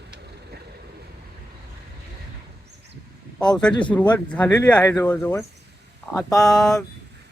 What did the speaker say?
पावसाची सुरुवात झालेली आहे जवळजवळ आता.